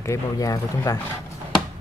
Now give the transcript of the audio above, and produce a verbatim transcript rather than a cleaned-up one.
Cái bao da của chúng ta.